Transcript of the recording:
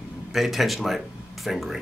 Pay attention to my fingering.